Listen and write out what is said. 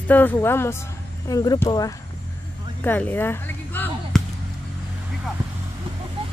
Todos jugamos en grupo, va. Calidad.